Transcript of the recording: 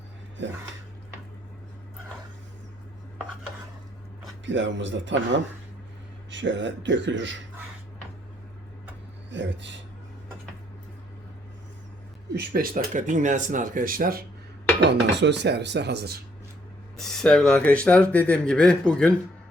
Evet. Pilavımız da tamam. Şöyle dökülür. Evet. 3-5 dakika dinlensin arkadaşlar. Ondan sonra servise hazır. Sevgili arkadaşlar, dediğim gibi bugün